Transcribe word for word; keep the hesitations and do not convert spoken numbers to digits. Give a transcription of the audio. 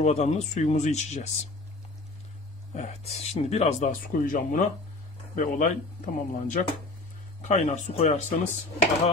Çorbadan da suyumuzu içeceğiz. Evet, şimdi biraz daha su koyacağım buna ve olay tamamlanacak. Kaynar su koyarsanız daha